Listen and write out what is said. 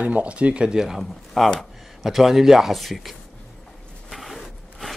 معطيك درهم. أتواني لي حسفك.